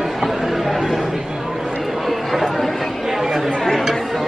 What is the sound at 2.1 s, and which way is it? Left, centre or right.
Chatter, centre.